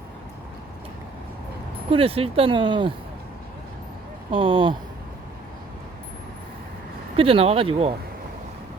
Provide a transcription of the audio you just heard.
그래서 일단은 그때 나와가지고.